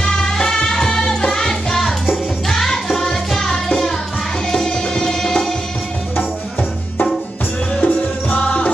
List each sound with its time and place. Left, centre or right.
0.0 s music: centre
7.7 s music: left